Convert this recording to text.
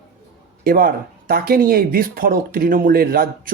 এবার তাকে নিয়েই বিস্ফোরক তৃণমূলের রাজ্য।